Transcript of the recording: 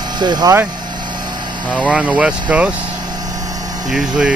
Say hi. We're on the West Coast. Usually.